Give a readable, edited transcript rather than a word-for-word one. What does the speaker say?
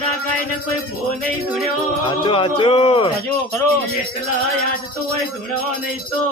ગાયને કોઈ ભો નહીં ધૂણ્યો. હાચું હાચું. હજુ ખરો. એટલે આજ તો હોય ધૂણો નહીં તો.